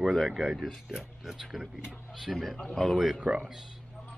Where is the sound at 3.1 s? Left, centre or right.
Centre.